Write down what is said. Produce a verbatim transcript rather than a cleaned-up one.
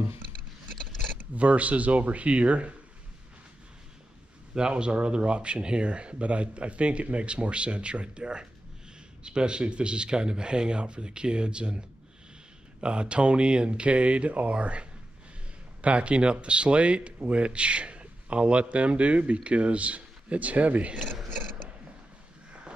Versus over here. That was our other option here, but I, I think it makes more sense right there, especially if this is kind of a hangout for the kids. And uh, Tony and Cade are packing up the slate, which I'll let them do because it's heavy.